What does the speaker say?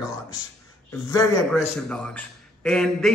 Dogs, very aggressive dogs, and they